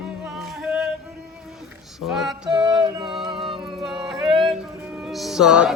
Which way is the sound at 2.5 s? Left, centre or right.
Centre.